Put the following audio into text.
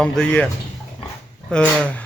Там, де є.